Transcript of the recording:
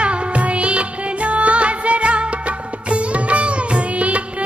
ऐक ना जरा, ऐक.